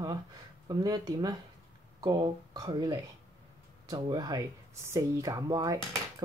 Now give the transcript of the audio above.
嚇。咁呢一點咧個距離就會係4減 y。